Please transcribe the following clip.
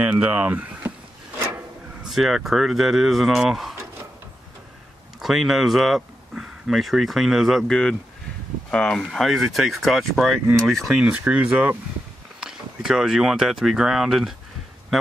And see how corroded that is and all. Clean those up. Make sure you clean those up good. I usually take Scotchbrite and at least clean the screws up, because you want that to be grounded. That